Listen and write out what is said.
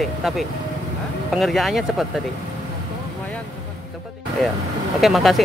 Tapi pengerjaannya cepat tadi. Lumayan cepat. Cepat. Iya. Oke, makasih.